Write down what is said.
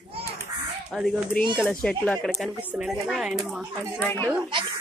అదిగో green colour షర్ట్లో అక్కడ కనిపిస్తున్నాడు కదా, ఆయన మా హస్బెండ్.